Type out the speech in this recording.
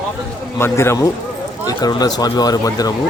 మందిరము. ఇక్కడ ఉన్న స్వామివారి మందిరము.